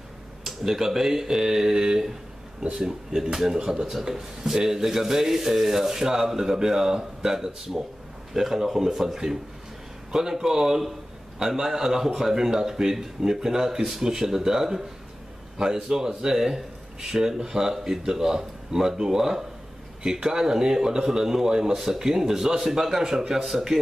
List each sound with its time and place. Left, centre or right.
0.5 s speech: centre